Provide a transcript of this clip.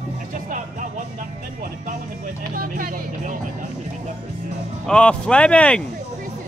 It's just that one, that thin one. If that one had went in and maybe got the development, that could have been different. Yeah. Oh, Fleming!